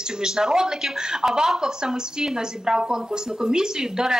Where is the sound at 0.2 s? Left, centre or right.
Centre.